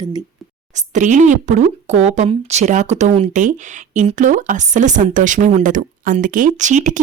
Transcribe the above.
స్త్రీలు ఎప్పుడూ కోపం, చిరాకుతో ఉంటే ఇంట్లో అస్సలు సంతోషమే ఉండదు. అందుకే చీటికి.